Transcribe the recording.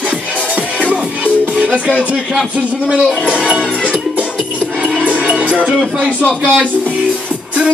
Let's get the two captains in the middle. Do a face-off, guys.